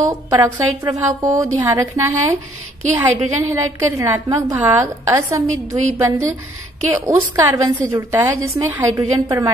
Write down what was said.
peroxide प्रभाव को ध्यान रखना है कि हाइड्रोजन हैलाइड का ऋणात्मक भाग असममित द्विबंध के उस कार्बन से जुड़ता है जिसमें हाइड्रोजन